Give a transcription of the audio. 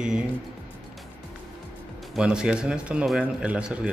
Y bueno, si hacen esto no vean el láser.